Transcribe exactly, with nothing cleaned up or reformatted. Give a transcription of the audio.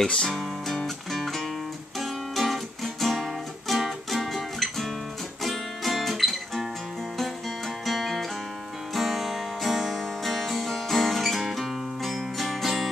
Guys.